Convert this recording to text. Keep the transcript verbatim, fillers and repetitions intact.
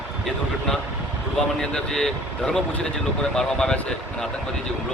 એ દુર્ઘટના, પુલવામાની અંદર જે ધર્મ પૂછીને જે લોકોને મારવામાં આવ્યા છે અને આતંકવાદી જે હુમલો.